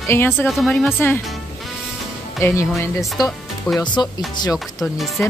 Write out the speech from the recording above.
円安が止まりません。日本円ですとおよそ1億と2000